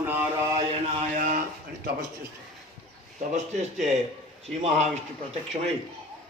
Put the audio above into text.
నారాయణాయ అని తపస్సు చేస్తాడు. తపస్సు చేస్తే శ్రీ మహావిష్ణు ప్రత్యక్షమై.